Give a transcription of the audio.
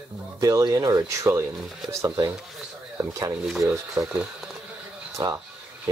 Billion or a trillion or something. If I'm counting the zeros correctly. Ah.